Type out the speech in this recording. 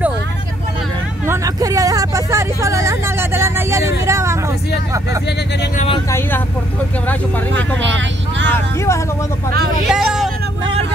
No nos quería dejar pasar y solo las nalgas de la Nayeli mirábamos. Decía que querían grabar caídas por todo el quebracho para arriba y como aquí baja lo bueno para arriba. Pero mejor.